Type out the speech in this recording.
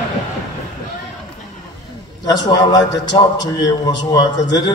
That's why I like to talk to you every once in a while, because it